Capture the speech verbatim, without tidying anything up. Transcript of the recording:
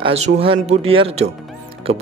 Asuhan Budiarjo.